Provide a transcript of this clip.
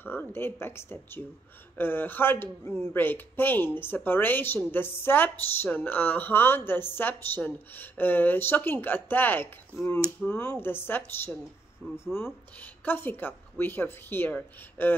They backstabbed you. Heartbreak, pain, separation, deception, deception, shocking attack, deception, Coffee cup we have here.